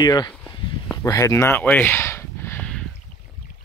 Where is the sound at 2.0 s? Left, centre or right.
Left.